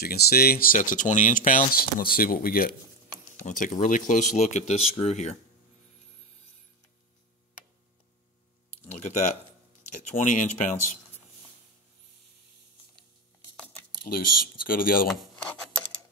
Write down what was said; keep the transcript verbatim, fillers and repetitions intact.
You can see, set to twenty inch pounds. Let's see what we get. I'm gonna take a really close look at this screw here. Look at that, at twenty inch pounds. Loose. Let's go to the other one.